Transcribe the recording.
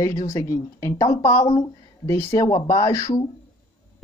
Diz o seguinte: então Paulo desceu abaixo.